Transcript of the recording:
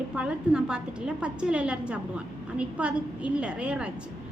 பழத்து நான் பார்த்துட்டு இல்லை, பச்சையில் எல்லோரும் சாப்பிடுவான். ஆனால் இப்போ அது இல்லை, ரேர் ஆச்சு.